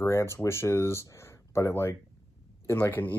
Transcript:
Grants wishes, but it like in like an